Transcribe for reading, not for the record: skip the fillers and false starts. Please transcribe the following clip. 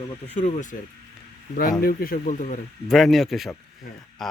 মাত্র শুরু করছি আর কি, ব্র্যান্ড নিউ কৃষক বলতে পারেন। ব্র্যান্ড নিউ কৃষক। হ্যাঁ।